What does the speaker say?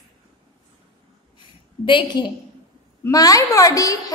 देखिए, my body.